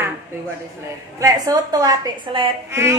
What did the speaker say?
Lek soto atik seledri.